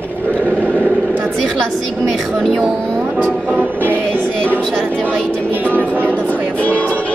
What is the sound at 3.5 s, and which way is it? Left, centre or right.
Music, right.